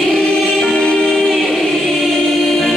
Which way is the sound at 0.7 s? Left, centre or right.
Left.